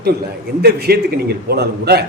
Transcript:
இல்லை, எந்த விஷயத்துக்கு நீங்கள் போனாலும் கூட.